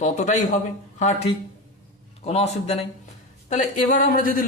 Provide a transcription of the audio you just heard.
ততটাই হবে। হ্যাঁ, ঠিক, কোনো অসুবিধা নেই। তাহলে এবার আমরা যদি